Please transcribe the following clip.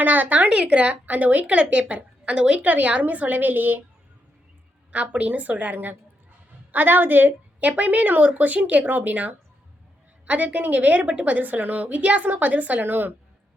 ஆனால் அதை தாண்டி இருக்கிற அந்த white colour paper, அந்த ஒயிட் கலர் யாருமே சொல்லவே இல்லையே அப்படின்னு சொல்கிறாருங்க. அதாவது எப்பயுமே நம்ம ஒரு கொஷின் கேட்குறோம் அப்படின்னா அதற்கு நீங்கள் வேறுபட்டு பதில் சொல்லணும், வித்தியாசமாக பதில் சொல்லணும்.